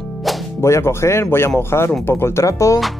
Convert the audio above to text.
Voy a coger, voy a mojar un poco el trapo.